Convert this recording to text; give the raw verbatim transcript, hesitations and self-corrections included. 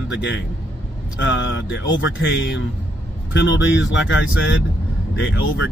The game. Uh, they overcame penalties, like I said. They overcame.